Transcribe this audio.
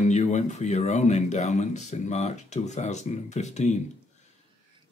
You went for your own endowments in March 2015.